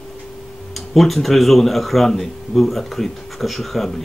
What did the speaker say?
Пульт централизованной охраны был открыт в Кошехабле.